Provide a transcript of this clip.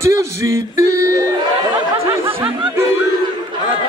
Hatizvidi, hatizvidi.